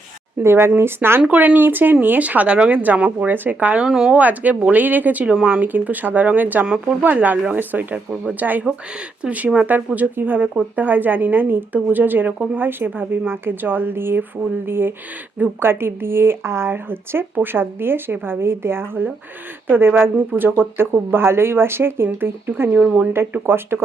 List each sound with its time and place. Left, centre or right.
0.4 s speech: right
1.3 s a woman's voice: right
3.8 s speech: centre
4.2 s a woman's voice: right